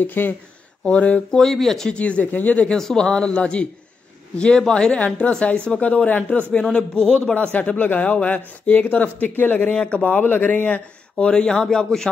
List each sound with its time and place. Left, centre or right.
0.0 s speech: left
0.8 s speech: left
1.4 s a man's voice: centre
1.9 s speech: left
2.7 s a man's voice: centre
3.1 s a man's voice: left
6.6 s a man's voice: centre
7.3 s speech: left
11.2 s a man's voice: centre